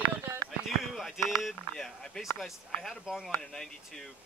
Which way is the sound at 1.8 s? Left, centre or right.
Centre.